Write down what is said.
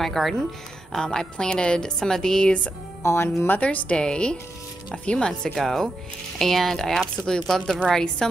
My garden. I planted some of these on Mother's Day a few months ago, and I absolutely love the variety so